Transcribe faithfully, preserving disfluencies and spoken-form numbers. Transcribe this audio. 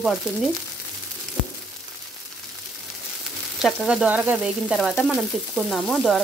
పడుతుంది. చక్కగా దోరగా వేగిన తర్వాత మనం తిప్పుకుందాము. దోర.